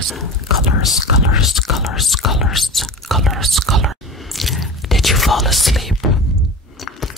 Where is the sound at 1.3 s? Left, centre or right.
Left.